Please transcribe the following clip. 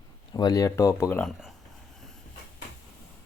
വലിയ ടോപ്പുകളാണ്.